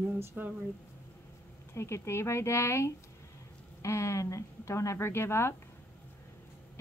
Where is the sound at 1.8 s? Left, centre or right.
Left.